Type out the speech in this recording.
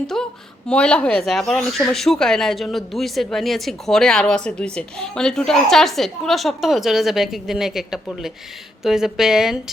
কিন্তু ময়লা হয়ে যায়, আবার অনেক সময় শুকায় না, এই জন্য 2 সেট বানিয়েছি। ঘরে আরও আছে 2 সেট, মানে টোটাল 4 সেট, পুরো সপ্তাহ চলে যাবে এক এক দিনে এক একটা পরলে। তো এই যে প্যান্ট।